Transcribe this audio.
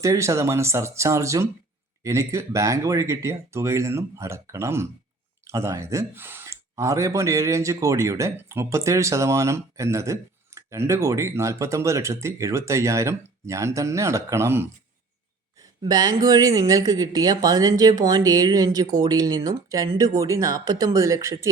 37% സർചാർജും എനിക്ക് ബാങ്ക് വഴി കിട്ടിയ തുകയിൽ നിന്നും അടക്കണം. അതായത് 6.75 കോടിയുടെ 37% എന്നത് 2,49,75,000 ഞാൻ തന്നെ അടക്കണം. ബാങ്ക് വഴി നിങ്ങൾക്ക് കിട്ടിയ 15.75 കോടിയിൽ നിന്നും 2 കോടി 49 ലക്ഷത്തി.